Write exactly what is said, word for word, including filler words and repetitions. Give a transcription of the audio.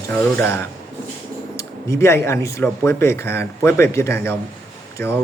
ကျွန်တော်တို့ဒါနည်းပြကြီးအာနီစလော့ပွဲပယ်ခံပွဲပယ်ပြစ်ဒဏ်ကြောင့်ကျွန်တော်